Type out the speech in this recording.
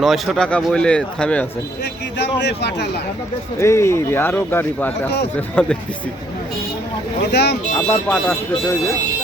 900 টাকা বইলে থামে আছে। এই রে, আরো গাড়ি পাট আসতেছে না দেখতেছি, আবার পাট আসতেছে ওই যে।